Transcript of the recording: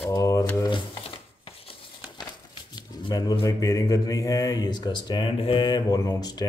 और मैनुअल में पेयरिंग करनी है। ये इसका स्टैंड है, वॉल माउंट।